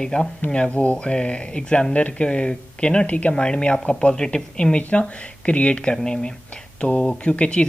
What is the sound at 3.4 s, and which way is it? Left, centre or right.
Speech, left.